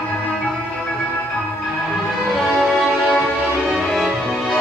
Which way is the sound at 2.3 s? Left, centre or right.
Centre.